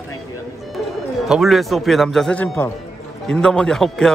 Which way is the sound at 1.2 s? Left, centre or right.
Centre.